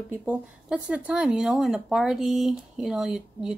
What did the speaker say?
People, that's the time, you know, in a party, you know, you